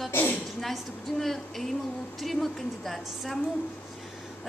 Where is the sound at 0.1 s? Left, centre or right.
Left.